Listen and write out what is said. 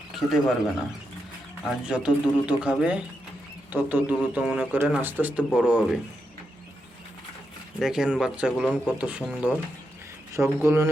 খেতে পারবে না। আর যত দ্রুত খাবে তত দ্রুত মনে করেন আস্তে আস্তে বড় হবে। দেখেন বাচ্চাগুলো কত সুন্দর, সবগুলো।